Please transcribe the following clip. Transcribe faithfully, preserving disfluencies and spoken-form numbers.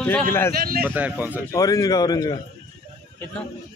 एक गिलास। बताया कौन सा? ऑरेंज का, ऑरेंज का। कितना?